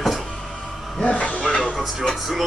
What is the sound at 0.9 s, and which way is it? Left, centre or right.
Speech, left.